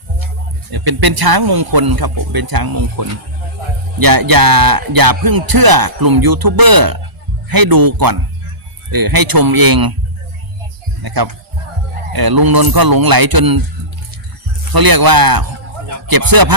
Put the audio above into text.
เป็นช้างมงคลครับผมเป็นช้างมงคล อย่าเพิ่งเชื่อกลุ่มยูทูบเบอร์ให้ดูก่อน เออให้ชมเอง นะครับ ลุงนนท์ก็หลงไหลจน เขาเรียกว่า เก็บเสื้อผ้า